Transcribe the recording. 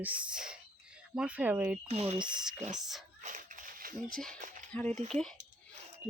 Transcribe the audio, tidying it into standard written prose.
আমার ফেভারিট মরিচ গাছ। এই যে, আর এদিকে।